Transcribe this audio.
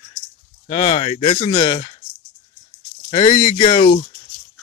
All right, that's enough. There you go.